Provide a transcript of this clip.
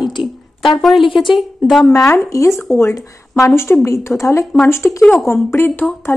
তারপরে লিখেছি the man is old, মানুষটি বৃদ্ধ। তাহলে মানুষটি কিরকম? বৃদ্ধ। তাহলে।